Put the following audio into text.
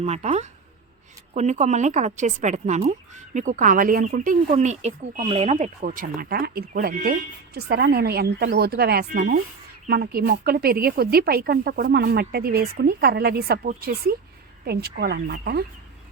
అనమాట. కొన్ని కొమ్మల్ని కలెక్ట్ చేసి పెడుతున్నాను. మీకు కావాలి అనుకుంటే ఇంకొన్ని ఎక్కువ కొమ్మలైనా పెట్టుకోవచ్చు అనమాట. ఇది కూడా అంతే. చూస్తారా నేను ఎంత లోతుగా వేస్తున్నాను. మనకి మొక్కలు పెరిగే కొద్దీ పైకంతా కూడా మనం మట్టి అది వేసుకుని కర్రలు అవి సపోర్ట్ చేసి పెంచుకోవాలన్నమాట.